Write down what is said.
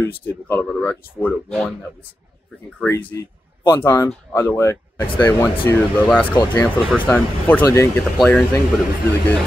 Lose to the Colorado Rockies 4-1. That was freaking crazy. Fun time, either way. Next day, went to the Last Call Jam for the first time. Fortunately, didn't get to play or anything, but it was really good.